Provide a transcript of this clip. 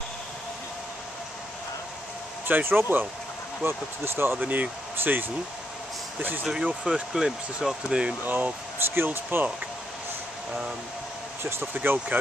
James Rodwell, welcome to the start of the new season. This is your first glimpse this afternoon of Skills Park, just off the Gold Coast.